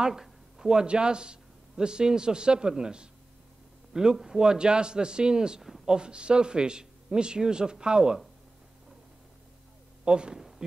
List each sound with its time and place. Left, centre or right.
0.0 s a man's voice: centre
10.0 s speech: right